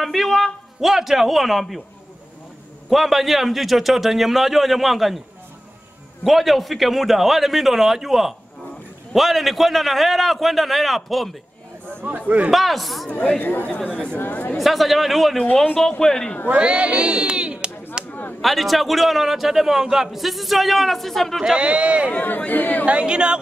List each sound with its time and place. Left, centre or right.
0.0 s a man's voice: centre
2.9 s a man's voice: centre
6.2 s a man's voice: centre
12.0 s a man's voice: right
12.4 s a man's voice: centre
13.4 s speech: left
14.6 s a man's voice: centre
16.0 s a man's voice: centre
16.4 s speech: right
18.0 s a sound: centre
18.4 s a man's voice: centre
21.5 s speech: right
22.5 s speech: left
22.8 s speech: right